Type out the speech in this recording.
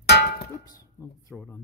Oops, I'll throw it on.